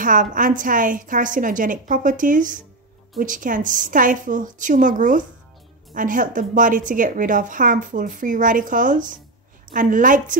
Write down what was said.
Have anti-carcinogenic properties, which can stifle tumor growth and help the body to get rid of harmful free radicals. And like to